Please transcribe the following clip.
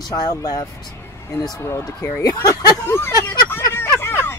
Child left in this world to carry on.